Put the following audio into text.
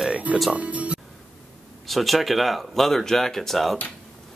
Good song. So check it out. Leather jacket's out.